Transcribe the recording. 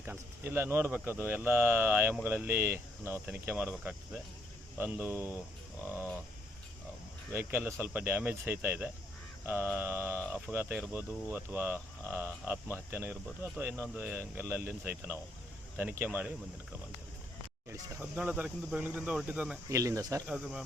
ಕಾಣಿಸುತ್ತೆ. ಇಲ್ಲ, ನೋಡಬೇಕದು. ಎಲ್ಲ ಆಯಾಮಗಳಲ್ಲಿ ನಾವು ತನಿಖೆ ಮಾಡಬೇಕಾಗ್ತದೆ. ಒಂದು ವೆಹಿಕಲ್ ಸ್ವಲ್ಪ ಡ್ಯಾಮೇಜ್ ಸಹಿತ ಇದೆ. ಅಪಘಾತ ಇರ್ಬೋದು ಅಥವಾ ಆತ್ಮಹತ್ಯೆನೂ ಇರ್ಬೋದು ಅಥವಾ ಇನ್ನೊಂದು ಎಲ್ಲಲ್ಲಿನ ಸಹಿತ ನಾವು ತನಿಖೆ ಮಾಡಿ ಮುಂದಿನ ಕ್ರಮ ಜರುಗಿಸ್ತೀವಿ. ಹೇಳಿ ಸರ್. 17 ತಾರೀಕಿಂದ ಬೆಂಗಳೂರಿಂದ ಹೊರಟಿದ್ದಾನೆ. ಎಲ್ಲಿಂದ ಸರ್? ಅದು.